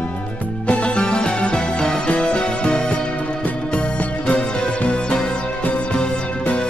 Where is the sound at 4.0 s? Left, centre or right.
Left.